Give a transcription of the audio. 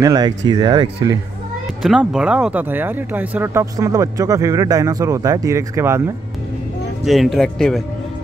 लायक चीज़ है यार एक्चुअली। इतना बड़ा होता था यार ये ट्राइसेराटॉप्स, तो मतलब बच्चों का फेवरेट डायनासोर होता है टीरेक्स के बाद में। ये इंटरेक्टिव है।